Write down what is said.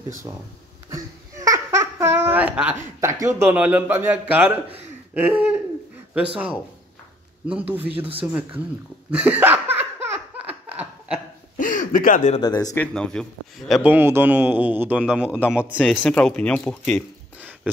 Pessoal. Tá aqui o dono olhando pra minha cara. Pessoal, não duvide do seu mecânico. Brincadeira, Dedé, esquente não, viu? É bom o dono da moto ser sempre a opinião, porque...